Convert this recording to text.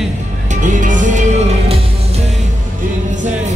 In de zee, in de zee, in de zee.